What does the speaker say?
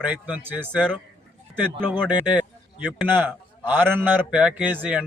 ప్రయత్నం చేశారు. కూడా ఏంటంటే ఎప్పుడైనా RNR package.